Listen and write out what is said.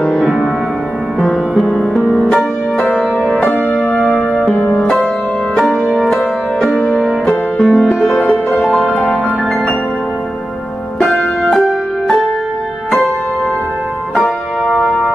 (no speech)